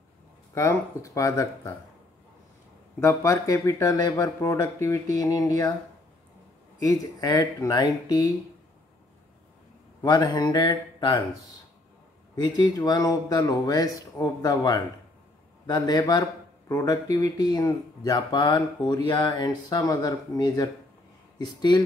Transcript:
कम उत्पादकता। The per capita labour productivity in India is at 90 100 tons, which is one of the lowest of the world. The labor productivity in Japan, Korea and some other major steel.